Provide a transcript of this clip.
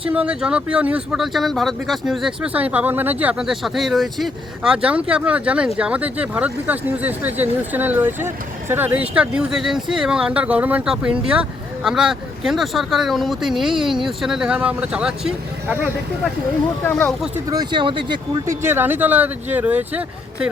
পশ্চিমবঙ্গের জনপ্রিয় news portal channel Bharat Bikash news express, আমি পাবন ব্যানার্জি আপনাদের সাথেই রয়েছি। আর যেমন কি আপনারা জানেন যে আমাদের যে ভারত বিকাশ নিউজ এক্সপ্রেস যে নিউজ চ্যানেল রয়েছে সেটা registered news agency এবং under government of India. আমরা কেন্দ্র সরকারের অনুমতি নিয়েই এই নিউজ চ্যানেল এখানে আমরা চালাচ্ছি। আপনারা দেখতে পাচ্ছেন এই মুহূর্তে আমরা উপস্থিত রয়েছি আমাদের যে কুলটির যে রানীতলার যে রয়েছে সেই।